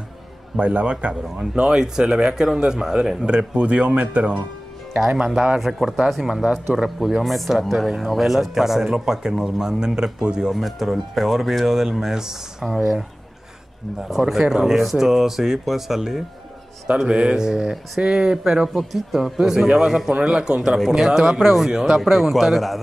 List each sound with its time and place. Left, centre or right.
0.6 s a man's voice: right
3.3 s speech: right
4.9 s speech: centre
5.2 s speech: right
5.6 s speech: centre
6.3 s speech: centre
10.5 s speech: centre
14.0 s speech: centre
17.1 s speech: right
17.5 s speech: centre
18.7 s speech: centre
22.0 s speech: centre